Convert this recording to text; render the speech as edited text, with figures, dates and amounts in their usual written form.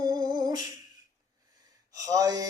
হায়।